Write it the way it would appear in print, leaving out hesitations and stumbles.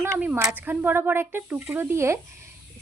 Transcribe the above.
আমি মাঝখান বরাবর একটা টুকরো দিয়ে।